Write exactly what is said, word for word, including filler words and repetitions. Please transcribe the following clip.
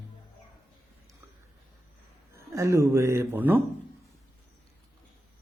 အဲ့လိုပဲပေါ့နော်။